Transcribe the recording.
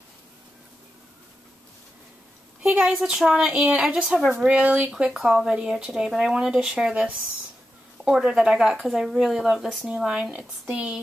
Hey guys, it's Shauna, and I just have a really quick haul video today, but I wanted to share this order that I got because I really love this new line. It's the